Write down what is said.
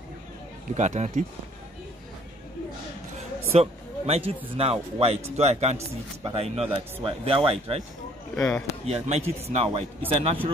Look at my teeth. So my teeth is now white, though I can't see it, but I know that it's white. They are white, right? Yeah. Yeah, my teeth is now white. It's a natural.